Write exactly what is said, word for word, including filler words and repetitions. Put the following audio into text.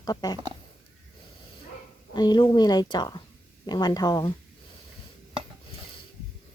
ก็แปลก อันนี้ลูกมีอะไรเจาะ แมงวันทอง